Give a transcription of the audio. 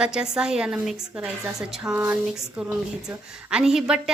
त्याच्या साह्यानं मिक्स करायचं, असं छान मिक्स करून घ्यायचं. आणि ही बट्ट्या.